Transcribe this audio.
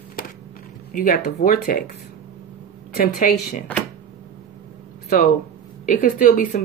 You got the vortex. Temptation. So it could still be some